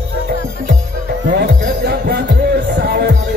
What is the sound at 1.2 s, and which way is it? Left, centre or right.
Music, right.